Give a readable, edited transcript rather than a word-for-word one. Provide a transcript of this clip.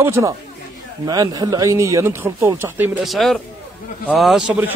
خوتنا مع نحل عينيا ندخل طول تحطيم الأسعار. صبري.